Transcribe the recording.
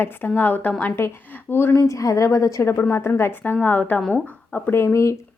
ఖచ్చితంగా అవుతాము. అంటే ఊరు నుంచి హైదరాబాద్ వచ్చేటప్పుడు మాత్రం ఖచ్చితంగా అవుతాము. అప్పుడు ఏమీ.